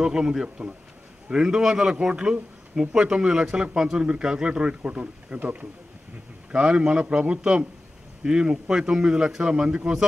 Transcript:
యువకుల ముందు చెప్తున్నా, 200 కోట్లు 39 లక్షలకు పంచని మీరు క్యాల్కులేటర్ పెట్టుకోవటం ఎంత వస్తుంది? కానీ మన ప్రభుత్వం ఈ 39 లక్షల మంది కోసం.